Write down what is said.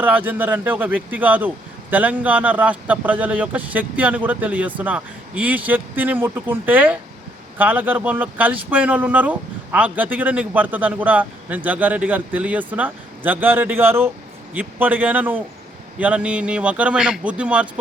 రాజేందర్ అంటే ఒక వ్యక్తి కాదు, తెలంగాణ రాష్ట్ర ప్రజల యొక్క శక్తి అని కూడా తెలియజేస్తున్నా. ఈ శక్తిని ముట్టుకుంటే కాలగర్భంలో కలిసిపోయిన వాళ్ళు ఉన్నారు, ఆ గతి కూడా నీకు పడుతుందని కూడా నేను జగ్గారెడ్డి గారికి తెలియజేస్తున్నా. జగ్గారెడ్డి గారు, ఇప్పటికైనా నువ్వు ఇలా నీ వకరమైన బుద్ధి మార్చుకో.